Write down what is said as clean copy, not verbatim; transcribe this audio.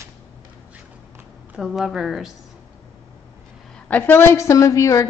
The Lovers. I feel like some of you are